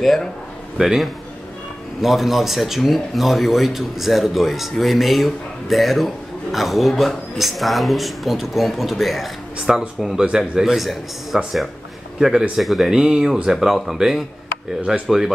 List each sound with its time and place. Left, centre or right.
0.7 s speech: centre
11.3 s speech: centre
12.9 s speech: centre